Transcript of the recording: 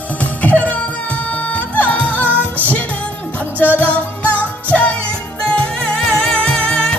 그러나 당신은 남자다운 남자인데.